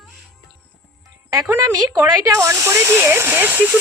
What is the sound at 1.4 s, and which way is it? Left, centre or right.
A woman's voice, right.